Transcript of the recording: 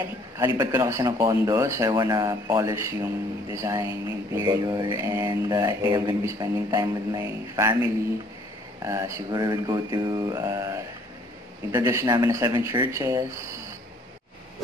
Kalipat ko na kasi ng condo, so I wanna polish yung design, interior, and I think I'm gonna be spending time with my family. Siguro we'd go to yung tradition namin na Seven Churches.